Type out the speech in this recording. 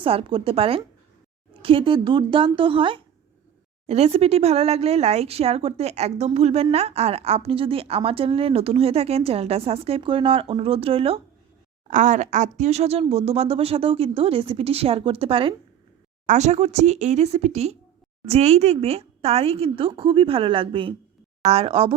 Serve করতে পারেন, খেতে দুর্দান্ত হয়। রেসিপিটি ভালো লাগলে লাইক, শেয়ার করতে একদম ভুলবেন না। আর আপনি যদি আমার চ্যানেলে নতুন হয়ে থাকেন, চ্যানেলটা সাবস্ক্রাইব করে নেওয়ার অনুরোধ রইল। আর আত্মীয় স্বজন, বন্ধুবান্ধবের সাথেও কিন্তু রেসিপিটি শেয়ার করতে পারেন। আশা করছি এই রেসিপিটি যেই দেখবে তারই কিন্তু খুবই ভালো লাগবে। আর